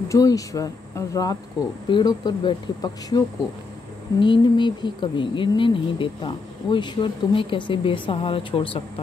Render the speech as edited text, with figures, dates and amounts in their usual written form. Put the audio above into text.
जो ईश्वर रात को पेड़ों पर बैठे पक्षियों को नींद में भी कभी गिरने नहीं देता, वो ईश्वर तुम्हें कैसे बेसहारा छोड़ सकता।